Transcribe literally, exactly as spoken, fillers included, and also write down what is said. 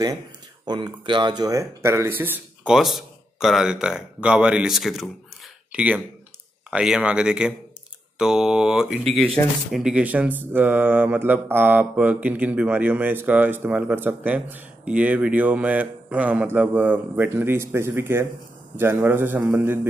हैं उनका जो है पैरालिसिस कॉज करा देता है गाबा रिलीज के थ्रू। ठीक है, आइए हम आगे देखें तो इंडिकेशंस इंडिकेशंस मतलब आप किन किन बीमारियों में इसका इस्तेमाल कर सकते हैं। ये वीडियो में आ, मतलब वेटनरी स्पेसिफिक है, जानवरों से संबंधित।